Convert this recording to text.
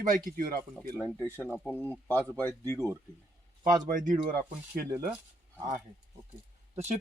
Bye कितीवर आपण केलं? Plantation आपण 5 बाय 1.5 वर केले. 5 बाय 1.5 वर आपण केलेलं आहे. ओके, तर.